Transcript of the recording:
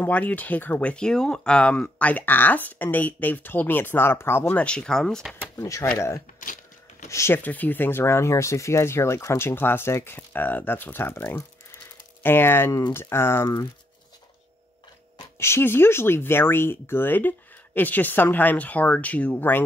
Why do you take her with you? I've asked, and they've told me it's not a problem that she comes. I'm going to try to shift a few things around here. So if you guys hear like crunching plastic, that's what's happening. And she's usually very good. It's just sometimes hard to wrangle.